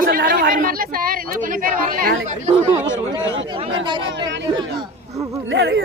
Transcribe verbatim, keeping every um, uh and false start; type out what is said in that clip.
எல்லாரும் வரணும். வரல சார், இன்னும் கொஞ்சம் பேர் வரல. இல்லை.